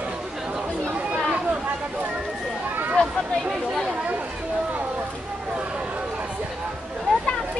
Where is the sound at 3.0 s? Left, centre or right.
Left.